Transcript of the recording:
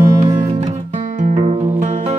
(no speech)